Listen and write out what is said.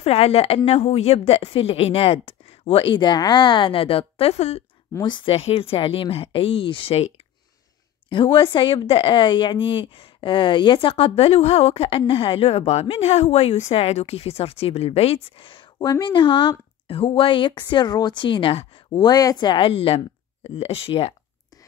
على أنه يبدأ في العناد، وإذا عاند الطفل مستحيل تعليمه أي شيء. هو سيبدأ يتقبلها وكأنها لعبة، منها هو يساعدك في ترتيب البيت، ومنها هو يكسر روتينه ويتعلم الأشياء.